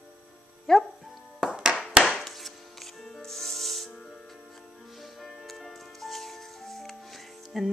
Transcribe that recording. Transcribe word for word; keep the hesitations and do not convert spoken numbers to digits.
Yep. And